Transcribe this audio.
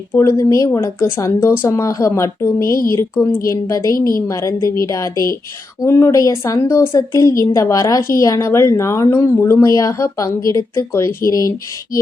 எப்பொழுதுமே உனக்கு சந்தோஷமாக மட்டுமே இருக்கும் என்பதை நீ மறந்துவிடாதே. உன்னுடைய சந்தோஷத்தில் இந்த வராகியானவள் நானும் முழுமையாக பங்கெடுத்து கொள்கிறேன்.